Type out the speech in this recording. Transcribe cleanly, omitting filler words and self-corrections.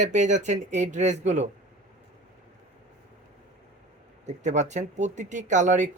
পেয়ে যাচ্ছেন এই ড্রেসগুলো। দেখতে পাচ্ছেন প্রতিটি কালারই।